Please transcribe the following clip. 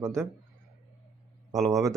আপনাদের ভালোভাবে।